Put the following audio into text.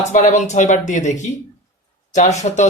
5 বার এবং 6 বার দিয়ে দেখি, 400।